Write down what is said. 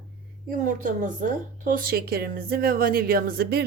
Yumurtamızı, toz şekerimizi ve vanilyamızı bir